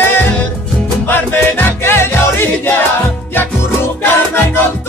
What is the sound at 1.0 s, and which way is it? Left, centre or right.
Music, left.